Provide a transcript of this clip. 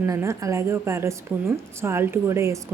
అలాగే ఒక అర స్పూను సాల్ట్ కూడా వేసుకున్నాను.